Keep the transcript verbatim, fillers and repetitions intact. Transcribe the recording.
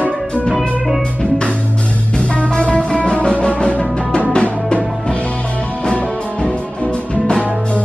(no speech)